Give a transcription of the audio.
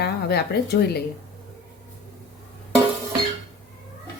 હવે આપણે જોઈ લઈએ.